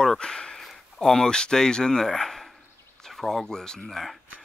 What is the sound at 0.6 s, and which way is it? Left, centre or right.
Speech, centre.